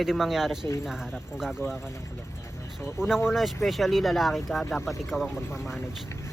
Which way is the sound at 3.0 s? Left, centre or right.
Centre.